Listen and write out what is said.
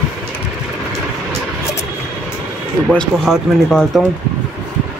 एक बार इसको हाथ में निकालता हूँ।